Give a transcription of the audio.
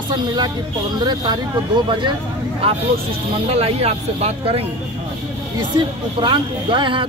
मिला कि 15 तारीख को 2 बजे आप लोग शिष्टमंडल आइए, आपसे बात करेंगे। इसी उपरांत गए हैं।